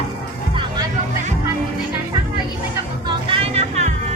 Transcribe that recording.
สามารถร่วมเป็นสะพานบุญในการสร้างรอยยิ้มให้กับน้องๆได้นะคะ